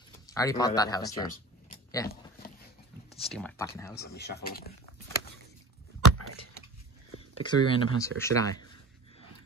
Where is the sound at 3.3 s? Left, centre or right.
Centre.